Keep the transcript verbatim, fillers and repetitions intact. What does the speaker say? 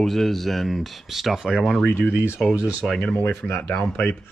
Hoses and stuff. Like I want to redo these hoses so I can get them away from that downpipe.